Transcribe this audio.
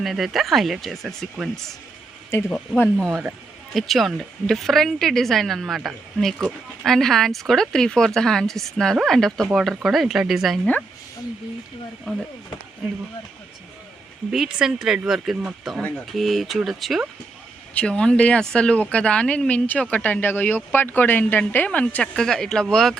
అనేది అయితే హైలైట్ చేశారు సీక్వెన్స్. ఇదిగో వన్ మోర్, ఇది చూడండి, డిఫరెంట్ డిజైన్ అనమాట మీకు. అండ్ హ్యాండ్స్ కూడా 3/4 హ్యాండ్స్ ఇస్తున్నారు. End of the border కూడా ఇట్లా డిజైన్. అదే ఇదిగో beads and thread work ఇది మొత్తం. ఓకే, చూడొచ్చు. చూడండి, అసలు ఒకదానిని మించి ఒకటండి. అగో యోక్ పార్ట్ కూడా ఏంటంటే మనకి చక్కగా ఇట్లా వర్క్.